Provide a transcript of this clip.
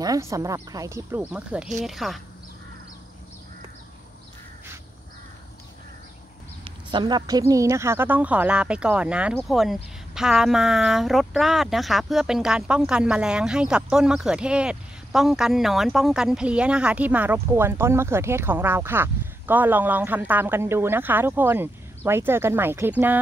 นะสำหรับใครที่ปลูกมะเขือเทศค่ะ สำหรับคลิปนี้นะคะก็ต้องขอลาไปก่อนนะทุกคนพามารดราดนะคะเพื่อเป็นการป้องกันแมลงให้กับต้นมะเขือเทศป้องกันหนอนป้องกันเพลี้ยนะคะที่มารบกวนต้นมะเขือเทศของเราค่ะก็ลองทำตามกันดูนะคะทุกคนไว้เจอกันใหม่คลิปหน้า